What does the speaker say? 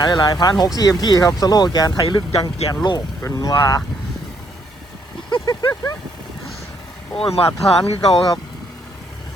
หลายๆพัน6 CMT ครับสโลแกนไทยลึกยังแกนโลกเป็นว่า โอ้ยมาตรฐานคือเก่าครับ